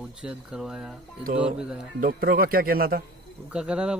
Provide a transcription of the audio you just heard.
उज्जैन करवाया, इंदौर भी गया। डॉक्टरों का क्या कहना था? उनका कहना था।